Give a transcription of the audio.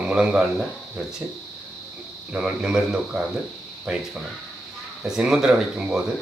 முழங்காலில் வச்சு நம்ம நிமிர்ந்து உட்கார்ந்து பயிற்சி பண்ணணும். இந்த சின்முத்திரை வைக்கும்போது